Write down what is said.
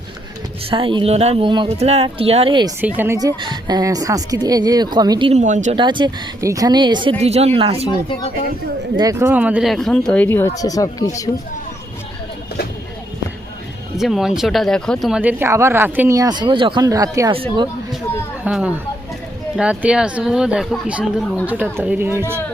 ইলোরার বৌমা কোতলা টিয়ারে সেইখানে যে সাংস্কৃতিক যে কমিটির মঞ্চটা আছে, এইখানে এসে দুজন নাচবো। দেখো আমাদের এখন তৈরি হচ্ছে সব কিছু। এই যে মঞ্চটা দেখো, তোমাদেরকে আবার রাতে নিয়ে আসবো, যখন রাতে আসবো। হ্যাঁ, রাতে আসবো। দেখো কি সুন্দর মঞ্চটা তৈরি হয়েছে।